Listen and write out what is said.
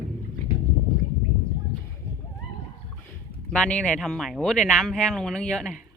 บ้านนี้ไหนทำใหม่โอ้แต่น้ำแห้งลงมาตั้งเยอะเนี่ย